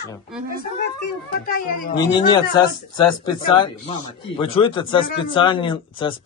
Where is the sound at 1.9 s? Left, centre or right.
Centre.